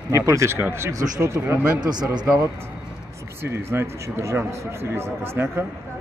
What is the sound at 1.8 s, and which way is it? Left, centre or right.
Speech, right.